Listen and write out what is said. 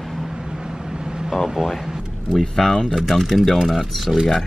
Oh boy. We found a Dunkin' Donuts, so we got